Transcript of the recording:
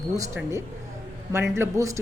Boost అండి. మన ఇంట్లో బూస్ట్.